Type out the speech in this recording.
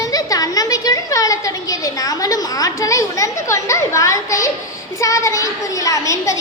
தன்னம்பிக்கையுடன் வாழத் தொடங்கியது. நாமளும் ஆற்றலை உணர்ந்து கொண்டால் வாழ்க்கையில் சாதனையில் புரியலாம் என்பது.